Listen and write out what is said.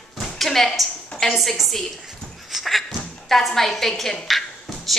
Commit, and succeed. That's my big kid.